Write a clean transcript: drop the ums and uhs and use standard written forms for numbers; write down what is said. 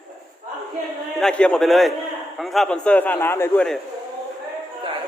พี่นายเคลียร์หมดไปเลย ทั้งค่าสปอนเซอร์ค่าน้ำเลยด้วยเนี่ย